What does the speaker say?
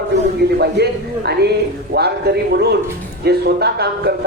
निवडून गेले पाहिजे आणि वारकरी म्हणून जे स्वतः काम करतात.